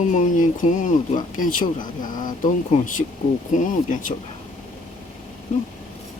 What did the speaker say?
မုံရင်ခွန်လို့သူကပြန်ချုပ်တာဗျာ။3ခွန်8 9ခွန်လို့ပြန်ချုပ်တာနော်။